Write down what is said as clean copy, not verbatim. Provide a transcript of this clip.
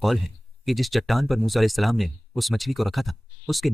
कौल है कि जिस चट्टान पर मूसा अलैहिस्सलाम ने उस मछली को रखा था उसके।